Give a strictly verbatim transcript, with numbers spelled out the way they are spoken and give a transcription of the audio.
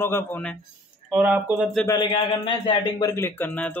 का फ़ोन है। और आपको सबसे पहले क्या करना है, सेटिंग पर क्लिक करना है। तो।